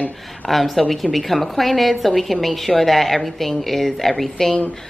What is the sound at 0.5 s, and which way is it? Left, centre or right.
A woman's voice, centre.